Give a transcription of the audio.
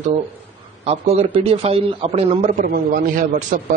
तो आपको अगर PDF file अपने नंबर पर मंगवानी है व्हाट्सएप पर।